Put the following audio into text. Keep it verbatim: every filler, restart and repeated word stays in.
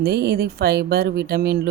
ఇది ఫైబర్, విటమిన్లు.